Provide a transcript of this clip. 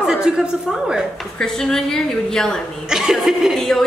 I said 2 cups of flour. If Christian were here, he would yell at me because he always